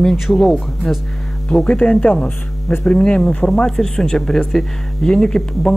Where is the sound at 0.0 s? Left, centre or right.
Centre.